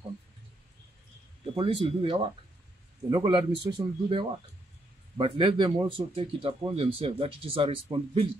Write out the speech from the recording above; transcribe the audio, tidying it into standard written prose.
Conflict. The police will do their work. The local administration will do their work. But let them also take it upon themselves that it is a responsibility.